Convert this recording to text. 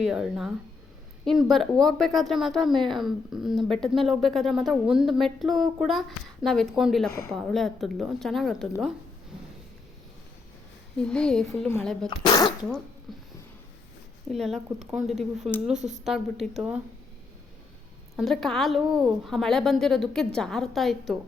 ಅವಳನ್ನ. ಇನ್ನು ಹೋಗ್ಬೇಕಾದ್ರೆ ಮಾತ್ರ ಬೆಟ್ಟದ ಮೇಲೆ ಹೋಗ್ಬೇಕಾದ್ರೆ ಮಾತ್ರ ಒಂದು ಮೆಟ್ಟಿಲು ಕೂಡ ನಾವು ಎತ್ಕೊಂಡಿಲ್ಲ ಪಾಪ, ಅವಳೇ ಹತ್ತಿದ್ಲು, ಚೆನ್ನಾಗಿ ಹತ್ತಿದ್ಲು. ಇಲ್ಲಿ ಫುಲ್ಲು ಮಳೆ ಬರ್ತಿತ್ತು. ಇಲ್ಲೆಲ್ಲ ಕುತ್ಕೊಂಡಿದ್ದೀವಿ, ಫುಲ್ಲು ಸುಸ್ತಾಗ್ಬಿಟ್ಟಿತ್ತು. ಅಂದರೆ ಕಾಲು ಆ ಮಳೆ ಬಂದಿರೋದಕ್ಕೆ ಜಾರ್ತಾ ಇತ್ತು.